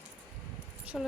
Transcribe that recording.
চলো।